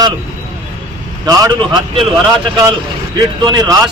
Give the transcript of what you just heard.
దాడులు, హత్యలు, అరాచకాలు వీటితోని.